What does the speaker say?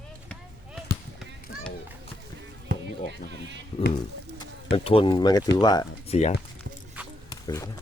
เอา ตรงนี้ออกนะครับ มันชนมันก็ถือว่าเสีย เออ